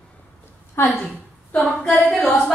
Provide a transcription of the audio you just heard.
हाँ जी, तो हम कर रहे थे लॉस।